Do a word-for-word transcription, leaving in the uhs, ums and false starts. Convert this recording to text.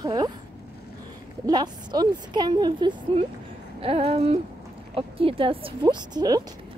Lasst uns gerne wissen, ähm, ob ihr das wusstet.